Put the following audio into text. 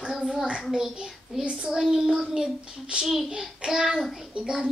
Проворный, в лесу не мог не кричи, крал и.